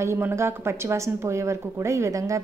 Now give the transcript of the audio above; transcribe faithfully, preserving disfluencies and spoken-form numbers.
ఈ మునగాకు పచ్చివాసన పోయే వరకు కూడా ఈ విధంగా.